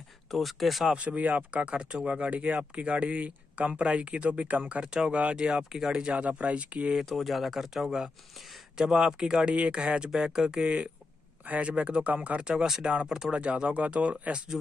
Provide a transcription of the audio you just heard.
तो उसके हिसाब से भी आपका खर्च होगा गाड़ी के। आपकी गाड़ी कम प्राइस की तो भी कम खर्चा होगा, जे आपकी गाड़ी ज़्यादा प्राइस की है तो ज़्यादा खर्चा होगा। जब आपकी गाड़ी एक हैचबैक तो कम खर्चा होगा, सेडान पर थोड़ा ज़्यादा होगा, तो SUV।